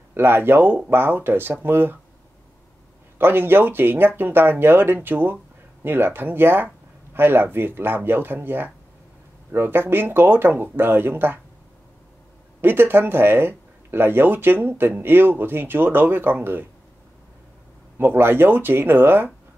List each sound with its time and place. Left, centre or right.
0.1 s speech: right
3.2 s speech: right
12.6 s speech: right
17.9 s speech: right